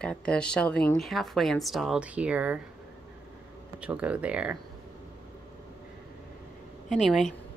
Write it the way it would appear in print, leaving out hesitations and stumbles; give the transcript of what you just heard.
Got the shelving halfway installed here, which will go there. Anyway,